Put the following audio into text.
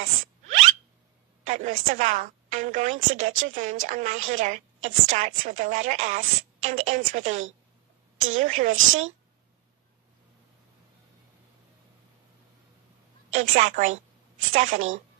S. But most of all, I'm going to get revenge on my hater. It starts with the letter S, and ends with E. Do you who is she? Exactly. Stephanie.